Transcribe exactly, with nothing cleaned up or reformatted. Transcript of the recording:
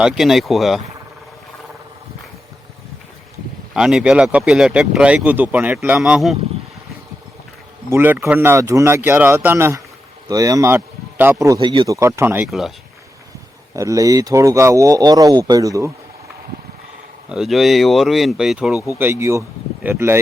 હાકી નાખ્યું હે. આની પહેલાં કપિલે ટ્રેક્ટર હાંક્યું હતું, પણ એટલામાં હું બુલેટ ખંડના જૂના ક્યારા હતા ને, તો એમાં ટાપરું થઈ ગયું હતું, કઠણ હાંકલા, એટલે એ થોડુંક આ ઓરવવું પડ્યું હતું. હવે જો એ ઓરવીને પછી થોડુંક સુકાઈ ગયું એટલે.